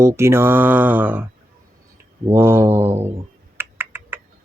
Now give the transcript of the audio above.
Okay na. Wow.